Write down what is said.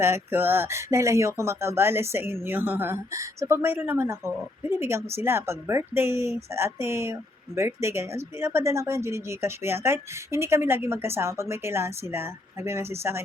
Ako, dahil ayoko makaabala sa inyo. So, 'pag mayroon naman ako, binibigyan ko sila 'pag birthday, sa ate, birthday, ganyan. So, pinapadalhan ko 'yan, gini-GCash ko 'yan. Kahit hindi kami lagi magkasama, 'pag may kailangan sila, nagme-message sa'kin.